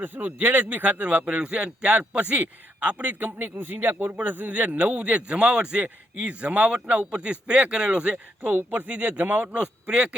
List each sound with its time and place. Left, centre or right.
0.0 s a man's voice: right
8.4 s a man's voice: right